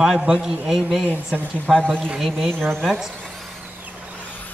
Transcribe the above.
Buggy A main, 17-5 buggy A main, you're up next.